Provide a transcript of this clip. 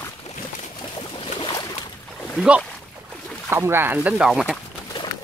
Go. Không ra anh đánh đòn mà.